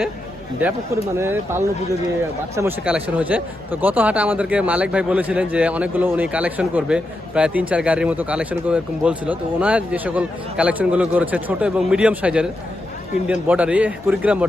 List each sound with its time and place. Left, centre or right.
1.1 s a man's voice: centre